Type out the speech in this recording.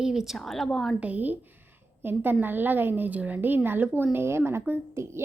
ఇవి చాలా బాగుంటాయి. ఎంత నల్లగా అయినాయి చూడండి. నలుపు ఉన్నాయే మనకు.